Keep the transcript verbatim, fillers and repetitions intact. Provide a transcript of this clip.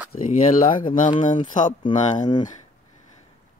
Ég lagði hann þarna en.